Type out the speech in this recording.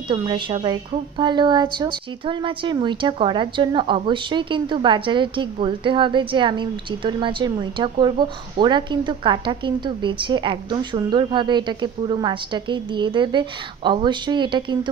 তোমরা সবাই খুব ভালো আছো। চিতল মাছের মুইঠা করার জন্য অবশ্যই কিন্তু বাজারে ঠিক বলতে হবে যে আমি চিতল মাছের মুইঠা করব। ওরা কিন্তু কাটা কিন্তু বেছে একদম সুন্দরভাবে এটাকে পুরো মাছটাকেই দিয়ে দেবে। অবশ্যই এটা কিন্তু।